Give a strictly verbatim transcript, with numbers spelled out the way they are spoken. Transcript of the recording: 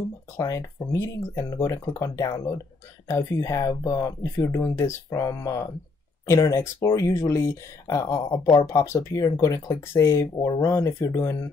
Client for Meetings, and go ahead and click on download. Now if you have uh, if you're doing this from uh, Internet Explorer, usually uh, a bar pops up here, and go ahead and click save or run. If you're doing